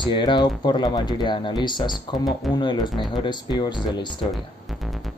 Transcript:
Considerado por la mayoría de analistas como uno de los mejores pívots de la historia.